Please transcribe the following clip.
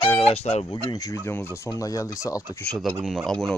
Arkadaşlar, bugünkü videomuzda sonuna geldikse altta köşede bulunan abone